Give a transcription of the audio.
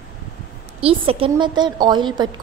ఈ second method oil పెట్టుకుని.